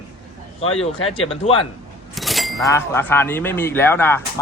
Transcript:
ก็อยู่แค่7,000ถ้วน นะ ราคานี้ไม่มีอีกแล้วนะ